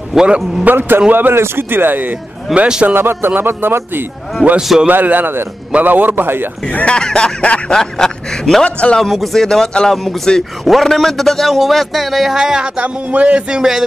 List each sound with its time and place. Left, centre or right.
0.1 s a man's voice: centre
0.7 s a man's voice: right
2.9 s a man's voice: right
4.6 s a man's voice: centre
4.8 s a man's voice: right
6.7 s a man's voice: left
7.0 s a sound: centre
7.8 s speech: centre
8.6 s a man's voice: left
9.3 s a man's voice: centre; by 13.6 s right
13.6 s a man's voice: centre